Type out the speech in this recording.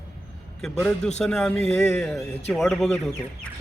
की बरेच दिवसांनी आम्ही ह्याची वाट बघत होतो.